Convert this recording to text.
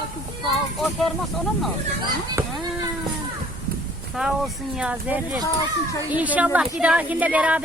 O termos onun mu? Ha. Sağ olsun ya Zerrin. Sağ olsun çayını İnşallah bir dahakinde beraber.